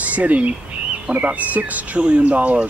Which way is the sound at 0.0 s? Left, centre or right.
Right.